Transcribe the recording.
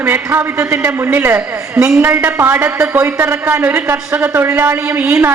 മേധാവിത്വത്തിന്റെ മുന്നില് നിങ്ങളുടെ പാടത്ത് കൊയ്ത്തിറക്കാൻ ഒരു കർഷക തൊഴിലാളിയും ഈ